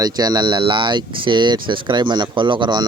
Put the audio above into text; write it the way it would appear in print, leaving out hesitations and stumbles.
ચેનલને like, share, subscribe અને follow કરવાનું.